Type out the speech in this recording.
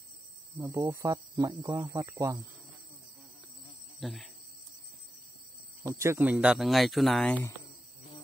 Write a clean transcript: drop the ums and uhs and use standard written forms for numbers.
Mà bố phát mạnh quá, phát quang. Đây này. Hôm trước mình đặt ở ngay chỗ này.